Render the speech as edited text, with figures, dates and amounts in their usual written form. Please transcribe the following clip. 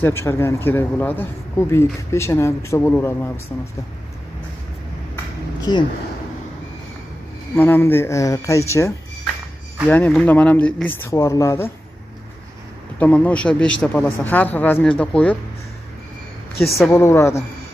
Ishlab chiqargani kerak bo'ladi. Kubik, peshana buksa bo'laveradi mana bu stanokda. Keyin mana bunday qaychi, ya'ni bunda mana bunday list qilib yuboriladi. Bu tomondan o'sha 5 ta полоса har xil razmerda qo'yib kessa bo'laveradi.